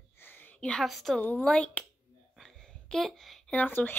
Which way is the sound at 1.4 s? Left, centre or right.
Centre.